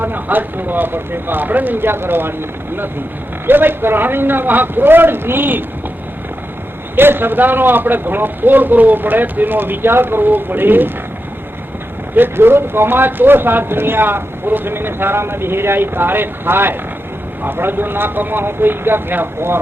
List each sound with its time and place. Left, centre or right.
0.0 s speech: right
3.4 s speech: right
6.9 s speech: right
12.1 s speech: right